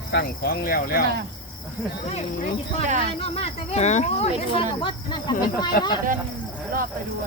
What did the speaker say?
ตั้งของแล้วแล้ว เฮ้ยสิทอดง่ายเนาะมาแต่เว้นโอ้ยเห็นว่าก็บ่นั่นกันจักหน่อยเนาะ เดินรอบไปดู